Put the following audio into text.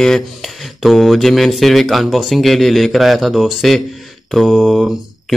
हैं। तो ये मैंने सिर्फ एक अनबॉक्सिंग के लिए लेकर आया था दोस्त से, तो।